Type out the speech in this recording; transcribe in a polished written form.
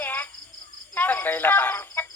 อยู่ทางใดละบาด